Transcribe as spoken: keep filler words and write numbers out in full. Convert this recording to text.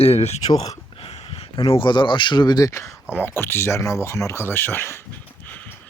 Çok yani o kadar aşırı bir değil. Ama kurt izlerine bakın arkadaşlar.